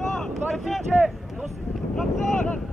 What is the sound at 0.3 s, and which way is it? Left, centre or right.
Vehicle, centre.